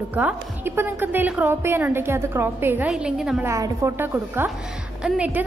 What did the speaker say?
കൊടുക്കുക. ഇപ്പോൾ നിങ്ങൾക്ക് എന്തെങ്കിലും ക്രോപ്പ് ചെയ്യാനുണ്ടെങ്കിൽ അത് ക്രോപ്പ് ചെയ്യുക, ഇല്ലെങ്കിൽ നമ്മൾ ആഡ് ഫോട്ടോ കൊടുക്കുക. എന്നിട്ട്